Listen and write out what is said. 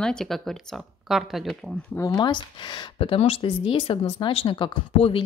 Знаете, как говорится, карта идет вам в масть, потому что здесь однозначно, как по